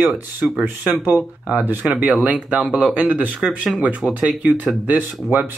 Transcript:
It's super simple. There's going to be a link down below in the description which will take you to this website.